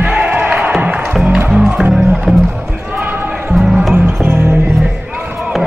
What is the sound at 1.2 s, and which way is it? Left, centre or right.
Music, centre.